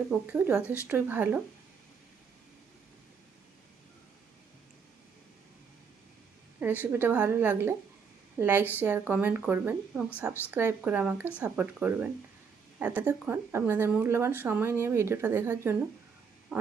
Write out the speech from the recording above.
পক্ষেও যথেষ্টই ভালো। রেসিপিটা ভালো লাগলে like, share, comment করবেন এবং সাবস্ক্রাইব করে আমাকে সাপোর্ট করবেন। এতক্ষণ আপনাদের মূল্যবান সময় নিয়ে ভিডিওটা দেখার জন্য।